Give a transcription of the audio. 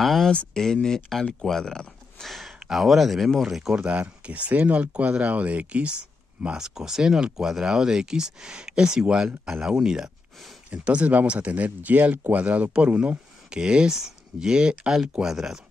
Más n al cuadrado. Ahora debemos recordar que seno al cuadrado de x más coseno al cuadrado de x es igual a la unidad. Entonces vamos a tener y al cuadrado por 1, que es y al cuadrado.